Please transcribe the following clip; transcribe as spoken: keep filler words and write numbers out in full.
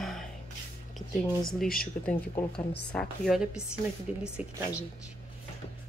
Aqui tem uns lixos que eu tenho que colocar no saco. E olha a piscina, que delícia que tá, gente.